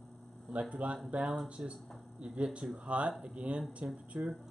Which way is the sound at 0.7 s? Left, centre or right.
Right.